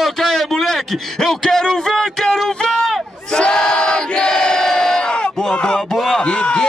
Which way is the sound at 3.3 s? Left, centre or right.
Centre.